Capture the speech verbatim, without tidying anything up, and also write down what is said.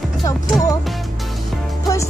So pull, push.